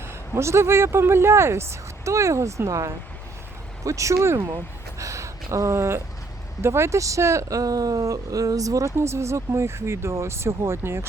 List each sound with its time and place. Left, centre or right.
0.3 s speech: right
4.5 s a sound: right
6.6 s speech: right
7.6 s speech: right
9.0 s speech: right